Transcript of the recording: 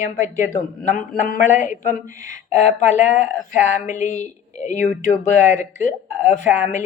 പറ്റിയതും നമ്മളെ ഇപ്പം പല ഫാമിലി യൂട്യൂബുകാർക്ക് ഫാമിലി.